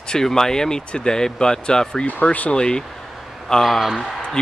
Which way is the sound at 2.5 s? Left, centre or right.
Centre.